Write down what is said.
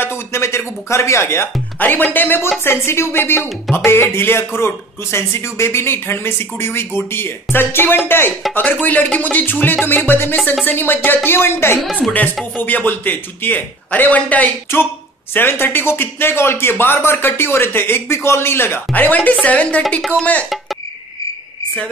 तो उतने में तेरे को बुखार भी आ गया। अरे बंटाई मैं बहुत सेंसिटिव बेबी हूँ। अबे ढीले अखरोट, तू सेंसिटिव बेबी नहीं, ठंड में सिकुड़ी हुई गोटी है। सच्ची बंटाई, अगर कोई लड़की मुझे छू ले तो मेरे बदन में सनसनी मच जाती है बंटाई। उसको डेस्पोफोबिया बोलते हैं, चुती है। अरे बंटाई चुप, 7:30 को कितने कॉल किए, बार बार कटी हो रहे थे, एक भी कॉल नहीं लगा। अरे बंटी 7:30 को मैं।